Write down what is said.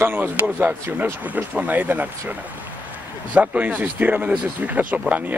Станува збор за акционерско друштво на еден акционер. Затоа инсистираме да се свика собрание.